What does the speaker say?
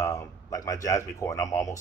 Like my Jasmy corn, I'm almost